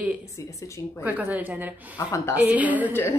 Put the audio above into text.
Sì, S5. Qualcosa del genere. Ah, fantastico. Cioè.